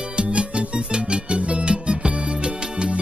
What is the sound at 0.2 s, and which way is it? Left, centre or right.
Music, right.